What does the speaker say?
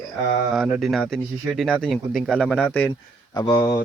Ano din natin, i-share din natin yung kunting kaalaman natin about.